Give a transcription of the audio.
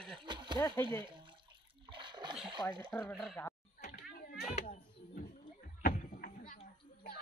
এই যে।